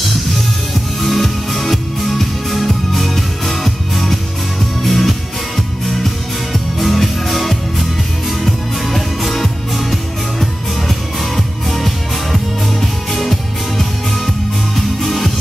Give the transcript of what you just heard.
(no speech)